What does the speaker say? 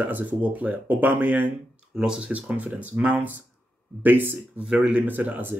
As a football player. Aubameyang lost his confidence. Mount's basic, very limited as a